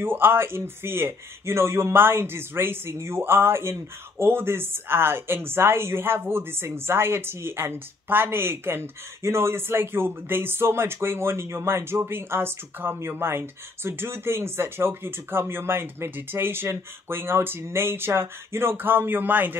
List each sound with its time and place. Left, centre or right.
0.0 s speech: right